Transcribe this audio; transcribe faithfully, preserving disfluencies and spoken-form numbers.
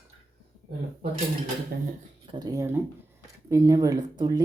എളുപ്പത്തിൽ നല്ലൊരു കറിയാണ്. പിന്നെ വെളുത്തുള്ളി.